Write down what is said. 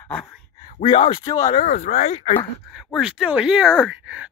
We are still on Earth, right? We're still here.